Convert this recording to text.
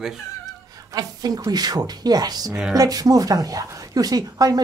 This? I think we should, yes. Yeah. Let's move down here. You see, I'm a